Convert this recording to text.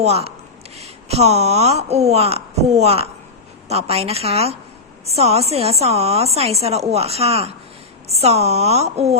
ว ผออัวผัว ต่อไปนะคะ สอเสือสอใส่สระอัวค่ะ สออัว